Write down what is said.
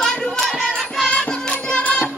Dua.